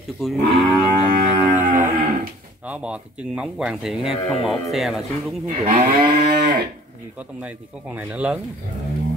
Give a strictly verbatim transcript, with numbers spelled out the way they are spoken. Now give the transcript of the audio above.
Cho cô chú chị mình vòng vòng hai trăm cây số. Đó, bò thì chân móng hoàn thiện ha, không một xe là xuống rúng xuống ruộng. Thì có trong đây thì có con này nó lớn.